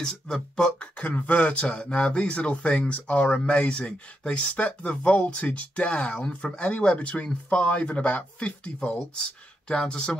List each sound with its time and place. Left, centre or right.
0.0 s speech: centre
0.7 s speech: left
9.7 s speech: centre